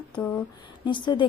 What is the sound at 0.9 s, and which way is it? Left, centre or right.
Speech, centre.